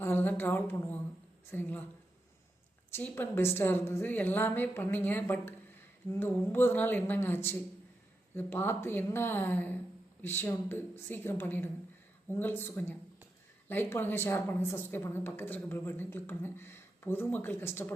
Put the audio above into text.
அதில் தான் ட்ராவல் பண்ணுவாங்க, சரிங்களா? சீப் அண்ட் பெஸ்ட்டாக இருந்தது. எல்லாமே பண்ணிங்க. பட் இந்த 9 நாள் என்னங்க ஆச்சு? இதை பார்த்து என்ன விஷயம்ன்ட்டு சீக்கிரம் பண்ணிவிடுங்க. உங்கள் சுகன்யா. லைக் பண்ணுங்கள், ஷேர் பண்ணுங்கள், சப்ஸ்கிரைப் பண்ணுங்கள். பக்கத்தில் இருக்க பெல் பட்டனை கிளிக் பண்ணுங்கள். பொதுமக்கள் கஷ்டப்பட.